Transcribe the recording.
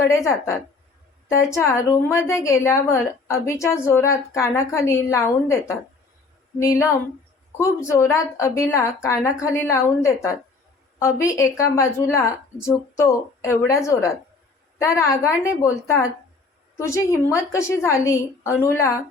कडे जातात. त्याच्या रूममध्ये गेल्यावर अभिच्या जोरात कानाखाली लावून देतात. नीलम खूप जोरात अभिला कानाखाली लावून देतात. अभि एका बाजूला झुकतो एवढ्या जोरात. त्या रागाने बोलतात, तुझी हिंमत कशी झाली अनुला?